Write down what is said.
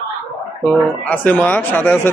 তো আছে মা, সাথে আছে।